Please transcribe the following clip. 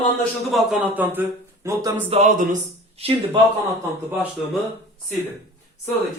Anlaşıldı Balkan Antantı. Notlarınızı da aldınız. Şimdi Balkan Antantı başlığımı sildim. Sıradaki